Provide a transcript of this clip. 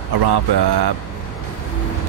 Around.